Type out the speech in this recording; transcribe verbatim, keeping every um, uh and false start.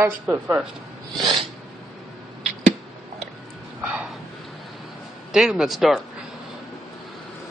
I spit first. Damn, that's dark.